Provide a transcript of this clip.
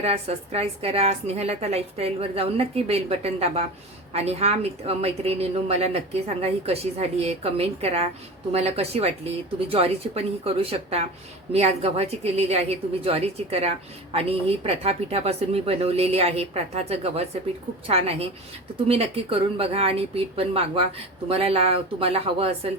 करा, सबस्क्राईब करा. स्नेहलता लाईफस्टाईलवर जाऊन नक्की बेल बटन दाबा. आणि हा मैत्रिणींनो, मला नक्की सांगा ही कशी झाली आहे. कमेंट करा तुम्हाला कशी वाटली. तुम्ही ज्वारीची पण ही करू शकता. मी आज गव्हाची केलेली आहे, तुम्ही ज्वारीची करा. आणि ही प्रथा पीठापासून मी बनवलेली आहे. प्रथाचं गव्हाचं पीठ खूप छान आहे, तर तुम्ही नक्की करून बघा आणि पीठ पण मागवा. तुम्हाला हवं असेल.